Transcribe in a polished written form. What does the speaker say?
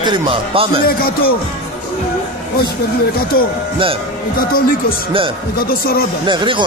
Μέτρημα, πάμε. 100. Όχι, περίμενε, 100. Ναι. 120. Ναι. 140. Ναι, γρήγορα.